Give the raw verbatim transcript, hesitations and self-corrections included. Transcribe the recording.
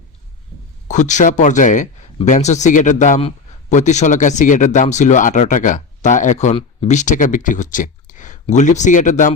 খুচরা পর্যায়ে বেনসন সিগারেটের দাম পঁয়ত্রিশ শলাকা সিগারেটের দাম ছিল আঠারো টাকা, তা এখন বিশ টাকা বিক্রি হচ্ছে। গুলডিপ সিগারেটের দাম।